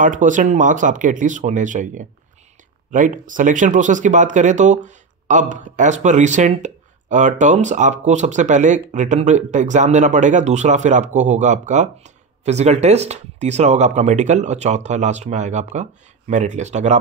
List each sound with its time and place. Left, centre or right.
0.0 s speech: right